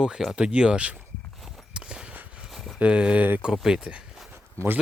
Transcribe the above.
А тоді аж кропити. Можливо,